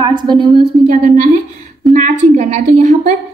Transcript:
Parts बने हुए हैं उसमें क्या करना है, मैचिंग करना है। तो यहाँ पर।